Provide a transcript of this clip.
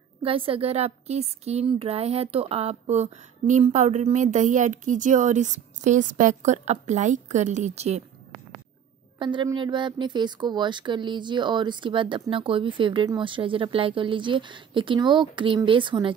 Guys, अगर आपकी skin dry है तो आप नीम पाउडर में दही ऐड कीजिए और इस फेस पैक को अप्लाई कर लीजिए। 15 मिनट बाद अपने फेस को वॉश कर लीजिए और उसके बाद अपना कोई भी favourite moisturiser apply कर लीजिए, लेकिन वो क्रीम बेस होना।